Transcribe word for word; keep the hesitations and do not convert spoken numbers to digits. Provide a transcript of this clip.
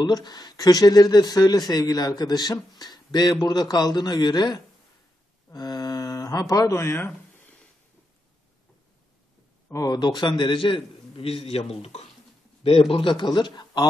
Olur. Köşeleri de söyle sevgili arkadaşım. B burada kaldığına göre e, ha pardon ya. O doksan derece biz yamulduk. B burada kalır. A